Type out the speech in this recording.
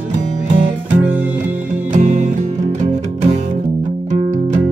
To be free.